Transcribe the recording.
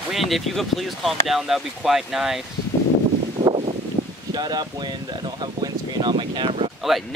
Wind, if you could please calm down, that would be quite nice. Shut up, wind. I don't have windscreen on my camera. Okay,